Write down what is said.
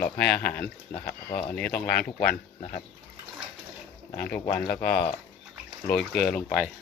หรับให้อาหารนะครับ ก็อันนี้ต้องล้างทุกวันนะครับ ล้างทุกวันแล้วก็ โรยเกลือลงไป